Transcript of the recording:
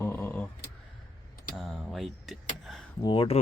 ഓ ഓ ആ, white border.